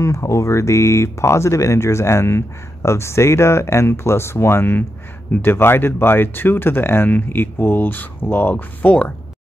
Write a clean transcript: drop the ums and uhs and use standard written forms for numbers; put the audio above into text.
Over the positive integers n of zeta n plus 1 divided by 2 to the n equals log 4.